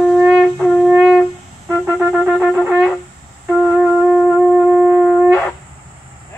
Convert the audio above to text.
(no speech)